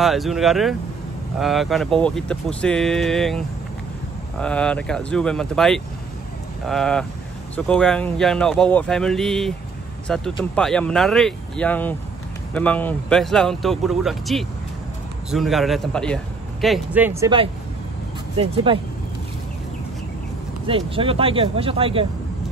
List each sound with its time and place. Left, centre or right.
0.0 s speech: centre
20.6 s speech: right